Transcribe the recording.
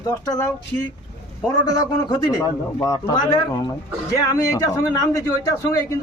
10টা দাও কি 15টা দাও, কোনো ক্ষতি নেই। তোমাদের যে আমি এইটার সঙ্গে নাম দিচ্ছি ওইটার সঙ্গে কিন্তু।